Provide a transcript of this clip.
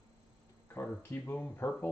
Carter Kieboom, purple.